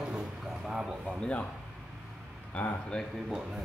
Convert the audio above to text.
Cả ba bộ vào với nhau. Đây cái bộ này.